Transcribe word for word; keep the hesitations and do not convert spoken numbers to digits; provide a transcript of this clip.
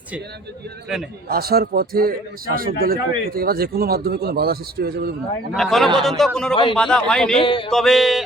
ট্রেনে। আসার পথে শাসক দলের পক্ষ থেকে বা যে কোনো মাধ্যমে কোনো বাধা সৃষ্টি হয়েছে বলে মনে হয়? এখনো পর্যন্ত কোনো রকম বাধা হয়নি, তবে।